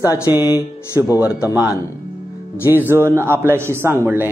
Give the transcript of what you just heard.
क्रिस्ताचें शुभवर्तमान. जेजून आपल्या शिसांक म्हणलें.